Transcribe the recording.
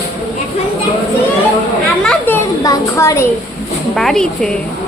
এখন যাচ্ছি আমাদের ঘরে, বাড়িতে।